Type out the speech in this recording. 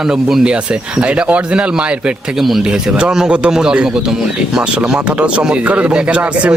মুন্ডি আছে, আর এটা অরিজিনাল মায়ের পেট থেকে মুন্ডি হয়েছে ভাই। জন্মগত মুন্ডি। জন্মগত মুন্ডি। মাশাআল্লাহ, মাথাটা চমৎকার এবং জার্সি।